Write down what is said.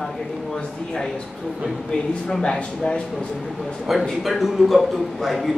Marketing was the highest. So it varies from batch to batch, person to person. But people do look up to YP.